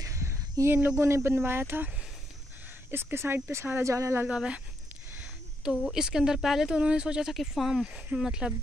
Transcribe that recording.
ये इन लोगों ने बनवाया था, इसके साइड पे सारा जाला लगा हुआ है। तो इसके अंदर पहले तो उन्होंने सोचा था कि फार्म मतलब।